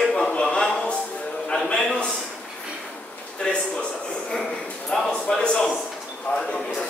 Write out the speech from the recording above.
Cuando amamos, al menos tres cosas. Vamos, ¿cuáles son?